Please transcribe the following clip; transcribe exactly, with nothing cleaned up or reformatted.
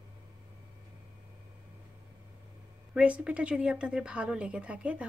রেসিপিটা যদি আপনাদের ভালো লেগে থাকে।